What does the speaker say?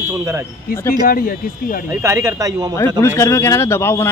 सोनगरा जी। किसकी गाड़ी है? किसकी गाड़ी? अभी कार्यकर्ता युवा मोर्चा। पुलिसकर्मियों का कहना था दबाव बना।